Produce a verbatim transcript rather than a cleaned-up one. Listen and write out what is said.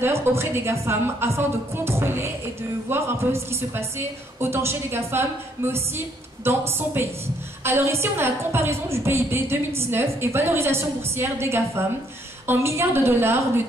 Auprès des GAFAM afin de contrôler et de voir un peu ce qui se passait autant chez les GAFAM, mais aussi dans son pays. Alors ici, on a la comparaison du P I B deux mille dix-neuf et valorisation boursière des GAFAM en milliards de dollars le